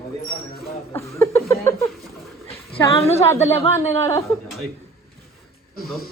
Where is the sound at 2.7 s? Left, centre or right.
Centre.